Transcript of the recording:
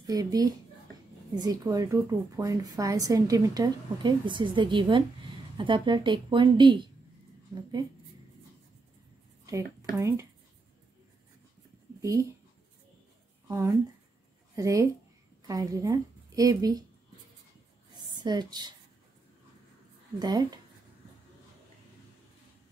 AB is equal to 2.5 centimeter. Okay, this is the given. आता आपल्याला take point D. Okay, take point D on ray काय लिहिणार? AB such that.